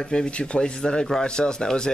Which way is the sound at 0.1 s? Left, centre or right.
Left.